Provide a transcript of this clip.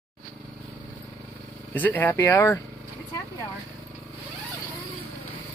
Is it happy hour? It's happy hour.